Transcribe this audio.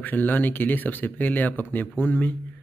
Option लाने के लिए सबसे पहले आप अपने फ़ोन में।